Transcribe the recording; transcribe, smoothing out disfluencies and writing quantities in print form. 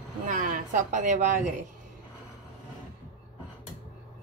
Nah, sopa de bagre.